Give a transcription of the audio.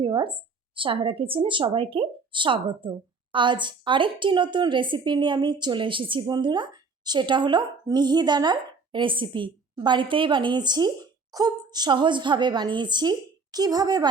Viewers, Sahera কিচেনে সবাইকে স্বাগত। আজ আরেকটি নতুন রেসিপি নিয়ে আমি চলে এসেছি বন্ধুরা, সেটা হলো মিহিদানার রেসিপি। বাড়িতেই বানিয়েছি, খুব সহজভাবে বানিয়েছি। কিভাবে